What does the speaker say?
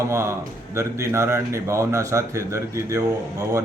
દર્દી નારાયણની ભાવના સાથે દર્દી દેવો ભવ.